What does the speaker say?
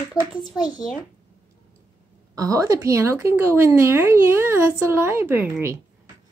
Put this right here. Oh, the piano can go in there. Yeah, that's a library.